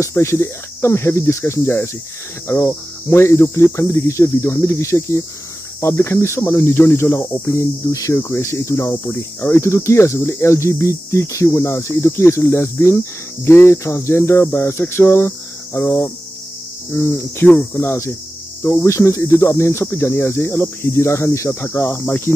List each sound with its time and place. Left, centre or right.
0.1 s speech: left
7.5 s speech: left
16.9 s speech: left
18.9 s speech: left